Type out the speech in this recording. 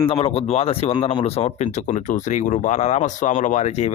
ద్వాదశి వందనములు సమర్పించుకొనుచు శ్రీ గురు బాలరామస్వాముల వారిచే.